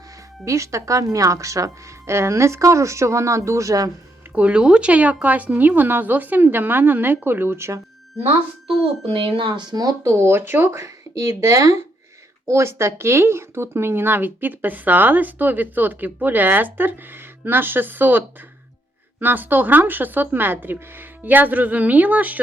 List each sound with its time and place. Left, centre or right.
0.4 s a woman's voice: right
4.4 s speech: centre; by 7.8 s right
9.6 s speech: right
10.0 s a woman's voice: right
19.2 s speech: right